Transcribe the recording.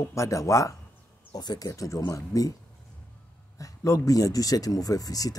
Ó padà wá, ọ̀fẹ́ kẹtùnjọ máa gbé. Lọ gbìyànjú iṣẹ́ tí mo fẹ́ fi síta.